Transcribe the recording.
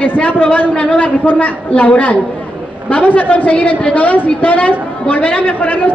Se ha aprobado una nueva reforma laboral. Vamos a conseguir entre todos y todas volver a mejorar nuestra